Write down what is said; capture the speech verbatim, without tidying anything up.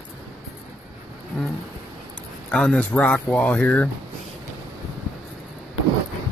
On this rock wall here.